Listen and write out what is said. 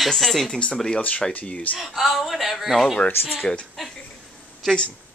That's the same thing somebody else tried to use. Oh, whatever. No, it works. It's good. Jason.